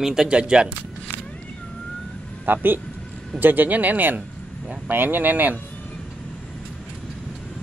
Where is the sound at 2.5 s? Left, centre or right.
Right.